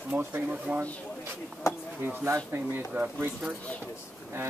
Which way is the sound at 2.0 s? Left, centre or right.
Right.